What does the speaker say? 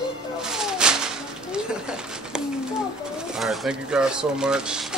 All right, thank you guys so much.